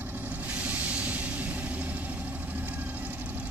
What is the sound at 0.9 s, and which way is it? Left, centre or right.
Vehicle, right.